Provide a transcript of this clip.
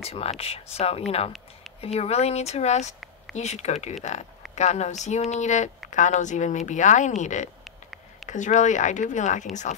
Too much. So, you know, if you really need to rest, you should go do that. God knows you need it. God knows even maybe I need it. Because really, I do be lacking self.